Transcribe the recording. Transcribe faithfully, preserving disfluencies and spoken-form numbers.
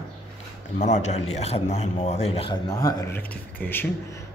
المراجعة اللي أخذناها، المواضيع اللي أخذناها: ال rectification.